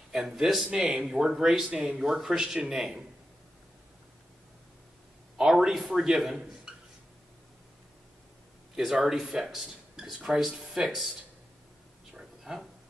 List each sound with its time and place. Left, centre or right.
0.1 s speech: centre
0.7 s speech: centre
1.0 s speech: centre
5.4 s speech: centre
8.7 s speech: centre
12.1 s a sound: centre